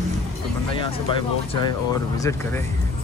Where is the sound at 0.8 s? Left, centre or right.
Centre.